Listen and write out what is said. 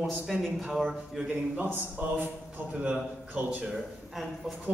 Spending power, you're getting lots of popular culture, and of course.